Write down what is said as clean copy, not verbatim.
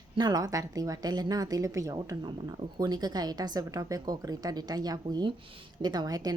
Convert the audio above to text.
နာလောတာတိဝတဲလေနာတိလေပယောတနော်မနော်ခုနိကခိုင်တဆပတော့ပဲကောကရီတဒီတရပူဒီတော့ဝဲတဲ။